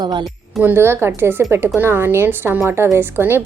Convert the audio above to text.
ముందుగా కట్ చేసి పెట్టుకున్న ఆనియన్స్, టమాటా వేసుకొని.